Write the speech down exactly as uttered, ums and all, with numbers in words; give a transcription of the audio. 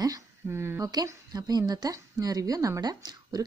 okay, അപ്പോൾ ഇന്നത്തെ review നമ്മുടെ ഒരു